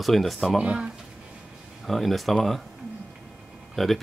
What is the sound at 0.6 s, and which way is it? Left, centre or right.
Speech, right.